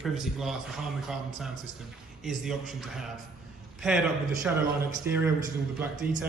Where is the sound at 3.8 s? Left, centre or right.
Centre.